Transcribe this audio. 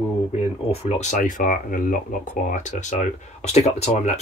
Will be an awful lot safer and a lot quieter. So I'll stick up the time lapse.